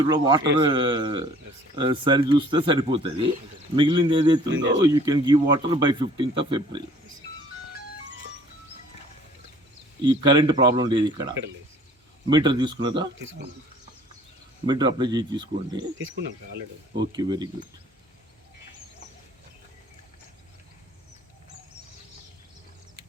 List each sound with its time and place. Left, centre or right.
0.0 s speech: centre
4.4 s speech: right
4.7 s speech: centre
10.0 s speech: centre
14.7 s speech: centre
17.0 s speech: centre